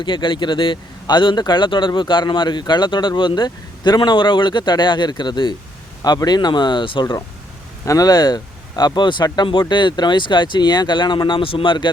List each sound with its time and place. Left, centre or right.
0.0 s speech: left
6.0 s speech: left
7.9 s speech: left